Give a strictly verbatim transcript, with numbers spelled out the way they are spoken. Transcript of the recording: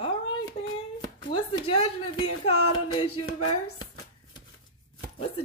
All right, then. What's the judgment being called on this, universe? What's the